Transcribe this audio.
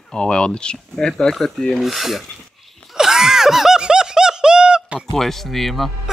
Ovo je odlično. E, takva ti je emisija. Pa ko je snima?